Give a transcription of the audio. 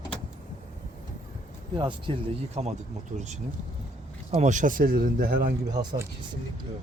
Biraz kirli, yıkamadık motor içini. Ama şaselerinde herhangi bir hasar kesinlikle yok.